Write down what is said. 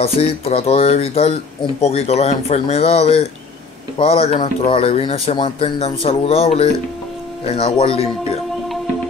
Así trato de evitar un poquito las enfermedades para que nuestros alevines se mantengan saludables en aguas limpias.